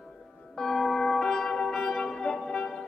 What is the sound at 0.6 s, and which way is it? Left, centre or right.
Music, centre.